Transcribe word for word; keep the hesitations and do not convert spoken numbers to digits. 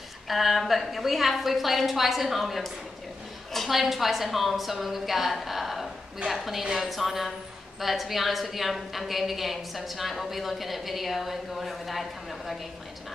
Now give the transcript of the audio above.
Um, but we have we played them twice at home. Yeah, I'm just kidding. We played them twice at home, so we've got uh, we got plenty of notes on them. But to be honest with you, I'm, I'm game to game. So tonight we'll be looking at video and going over that, coming up with our game plan tonight.